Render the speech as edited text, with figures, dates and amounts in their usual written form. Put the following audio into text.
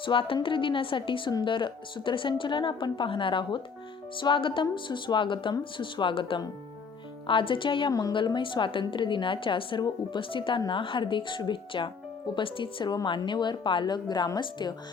स्वातंत्र्य दिनासाठी सुंदर सूत्रसंचलन आपण पाहणार आहोत. स्वागतम सुस्वागतम सुस्वागतम. आजच्या या मंगलमय स्वातंत्र्य दिनाच्या सर्व उपस्थितांना हार्दिक शुभेच्छा. उपस्थित सर्व मान्यवर, पालक, ग्रामस्थ.